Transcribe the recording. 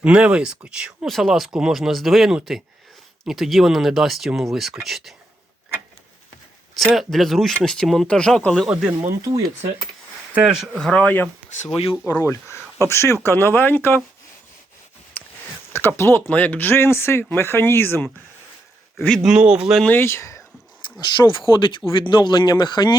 Не вискочив. Ну, салазку можна здвинути, і тоді воно не дасть йому вискочити. Це для зручності монтажа, коли один монтує, це теж грає свою роль. Обшивка новенька, така плотна, як джинси, механізм відновлений. Що входить у відновлення механізму?